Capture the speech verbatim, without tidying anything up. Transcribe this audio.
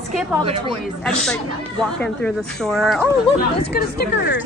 Skip all the toys. I just like walking through the store. Oh, look, let's get a sticker.